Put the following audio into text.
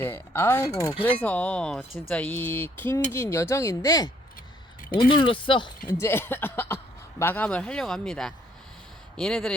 아이고, 그래서 진짜 이 긴긴 여정인데 오늘로써 이제 마감을 하려고 합니다. 얘네들이.